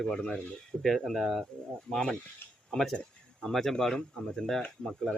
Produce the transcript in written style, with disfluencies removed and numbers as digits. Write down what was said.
പാടുന്നവരുണ്ട്. കുട്ടി എന്താ മാമൻ, അമ്മച്ചൻ പാടും. അമ്മച്ചന്റെ മക്കൾ.